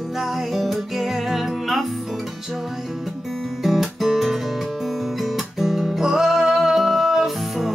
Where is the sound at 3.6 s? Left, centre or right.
Centre.